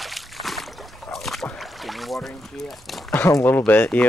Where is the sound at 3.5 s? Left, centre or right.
Left.